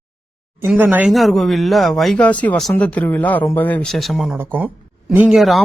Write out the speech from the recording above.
இந்த நயினார் கோவிலில் வைகாசி வசந்த திருவிழா ரொம்பவே விசேஷமாக நடக்கும். நீங்கள்.